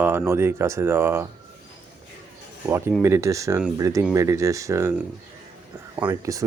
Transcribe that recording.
নদীর কাছে যাওয়া, walking meditation, breathing meditation, অনেক কিছু।